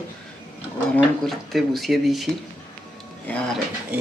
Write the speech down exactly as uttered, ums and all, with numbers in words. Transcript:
গরম করতে বসিয়ে দিয়েছি। আর।